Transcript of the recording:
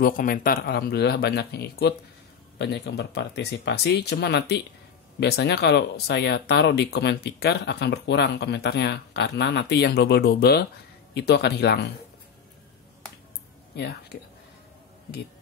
Komentar. Alhamdulillah banyak yang ikut, banyak yang berpartisipasi. Cuma nanti biasanya kalau saya taruh di comment picker akan berkurang komentarnya, karena nanti yang double-double itu akan hilang. Ya, gitu.